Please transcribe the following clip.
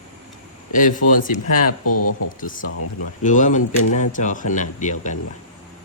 iPhone 15 Pro 6.2พันวะหรือว่ามันเป็นหน้าจอขนาดเดียวกันวะ